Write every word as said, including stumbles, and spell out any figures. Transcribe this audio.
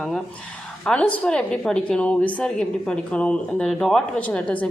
அனுஸ்வர் எப்படி படிக்கணும், விசர்க் எப்படி படிக்கணும், இந்த டாட் வச்ச லெட்டர்ஸ்.